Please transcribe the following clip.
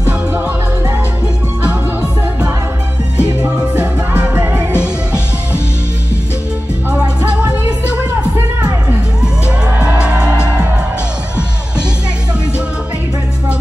I'm gonna make it, I will survive, keep on surviving. All right, Taiwan, are you still with us tonight? This next song is one of our favorites from